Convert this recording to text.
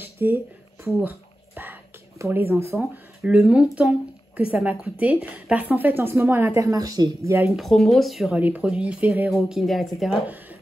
Acheté pour Pâques, pour les enfants, le montant que ça m'a coûté, parce qu'en fait en ce moment à l'Intermarché, il y a une promo sur les produits Ferrero, Kinder, etc.